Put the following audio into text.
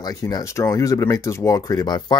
Like he not strong. He was able to make this wall created by fire.